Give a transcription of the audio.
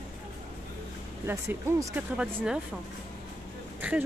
Là, c'est 11,99 €. Très